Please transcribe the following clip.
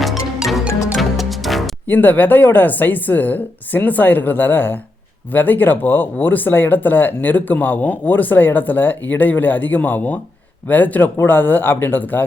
இந்த விதையோட சைஸு சின்னசாக இருக்கிறதால விதைக்கிறப்போ ஒரு சில இடத்துல நெருக்கமாகவும் ஒரு சில இடத்துல இடைவெளி அதிகமாகவும் விதைச்சிடக்கூடாது அப்படின்றதுக்காக.